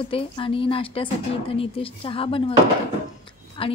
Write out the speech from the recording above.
होते आणि नाश्त्यासाठी इथं नितेश चहा बनवत होता. आणि.